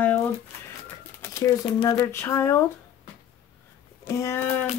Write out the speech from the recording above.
Here's another child. And